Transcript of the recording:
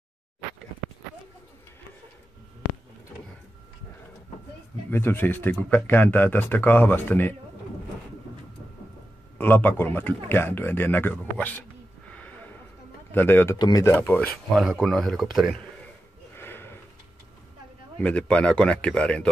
Vitun siistiä, kun kääntää tästä kahvasta, niin lapakulmat kääntyy, en tiedä näkyykö kuvassa. Tältä ei otettu mitään pois. Vanha kunnon helikopterin. Mietin painaa konekivääriin.